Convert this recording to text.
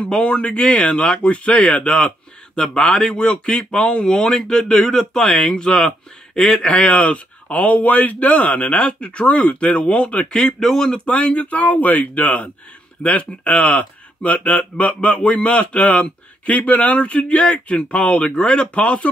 Born again, like we said, the body will keep on wanting to do the things it has always done, and that's the truth. It'll want to keep doing the things it's always done. But we must keep it under subjection. Paul, the great apostle